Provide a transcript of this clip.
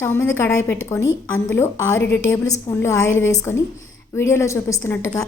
Stove మీద కడాయి పెట్టుకొని అందులో 6 టేబుల్ స్పూన్లు ఆయిల్ వేసుకొని వీడియోలో చూపిస్తున్నట్టుగా.